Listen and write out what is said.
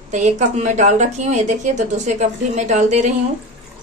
तो एक कप मैं डाल रखी हूँ, ये देखिए। तो दूसरे कप भी मैं डाल दे रही हूँ।